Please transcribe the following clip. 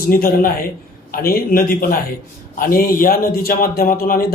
उजनी धरण आहे आणि नदी पण आहे आणि या नदीच्या माध्यमातून आणि.